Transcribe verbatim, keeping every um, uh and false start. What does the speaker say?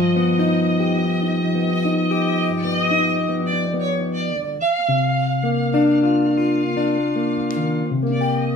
(no speech)